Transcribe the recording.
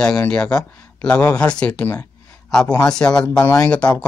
जाएगा इंडिया का, लगभग हर सिटी में। आप वहाँ से अगर बनवाएंगे तो आपको।